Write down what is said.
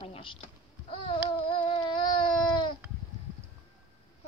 Поняшки.